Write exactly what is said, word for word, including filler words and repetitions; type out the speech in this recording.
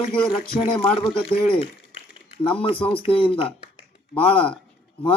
ರಕ್ಷಣೆ ಮಾಡ್ಬೇಕಂತ ಹೇಳಿ ನಮ್ಮ ಸಂಸ್ಥೆಯಿಂದ ಭಾಳ.